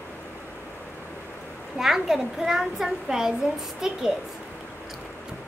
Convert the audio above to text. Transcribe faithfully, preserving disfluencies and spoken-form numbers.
Now I'm gonna put on some Frozen stickers.